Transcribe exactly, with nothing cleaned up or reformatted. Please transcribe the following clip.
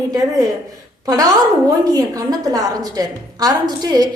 பண்ணிட்டாரு, படார்னு ஓங்கி என் கன்னத்துல அரைஞ்சிட்டாரு. அரைஞ்சிட்டு.